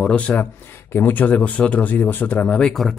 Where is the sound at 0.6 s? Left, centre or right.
Left.